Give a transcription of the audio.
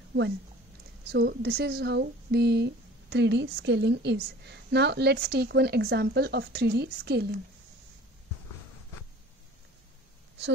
1. So this is how the 3D scaling is. Now let's take one example of 3D scaling. So